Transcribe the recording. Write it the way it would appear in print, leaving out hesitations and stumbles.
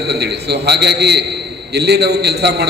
ಅಂತಂದೇಳಿ. ಸೊ ಹಾಗಾಗಿ ಎಲ್ಲಿ ನಾವು ಕೆಲಸ.